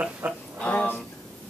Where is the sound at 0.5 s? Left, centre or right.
Centre.